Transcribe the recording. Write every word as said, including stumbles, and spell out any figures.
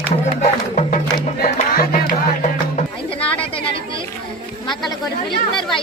இந்த நாடகத்தை நடித்து மக்களுக்கு ஒரு விழிப்புணர்வை.